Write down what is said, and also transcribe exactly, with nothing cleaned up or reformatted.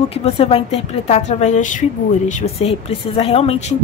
Que você vai interpretar através das figuras. Você precisa realmente.